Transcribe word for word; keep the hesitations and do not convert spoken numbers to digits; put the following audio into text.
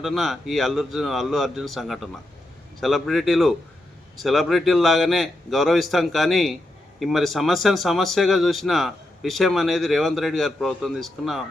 ఈ అల్లు అర్జున్ అల్లు అర్జున్ సంఘటన. సెలబ్రిటీలు సెలబ్రిటీలు లాగానే గౌరవిస్తాం, కానీ ఈ మరి సమస్యను సమస్యగా చూసిన విషయం అనేది రేవంత్ రెడ్డి గారి ప్రభుత్వం తీసుకున్న.